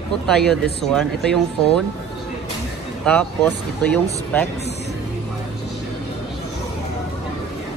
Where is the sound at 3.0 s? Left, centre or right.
Centre.